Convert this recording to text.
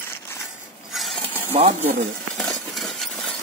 Pop போடுறது.